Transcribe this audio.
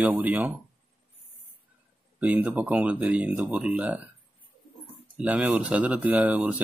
புரியும். இப்போ இந்த பக்கம் உங்களுக்கு தெரியும், இந்த பொருளில் எல்லாமே ஒரு சதுரத்துக்காக ஒரு.